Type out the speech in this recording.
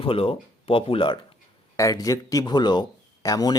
হলো popular. Adjective হলো এমন।